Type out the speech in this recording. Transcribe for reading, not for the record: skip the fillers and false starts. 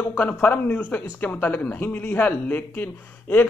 Confirm news तो इसके मुतालिक नहीं मिली है, लेकिन एक।